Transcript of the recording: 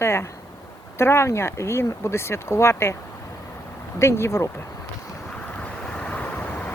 Травня він буде святкувати День Європи.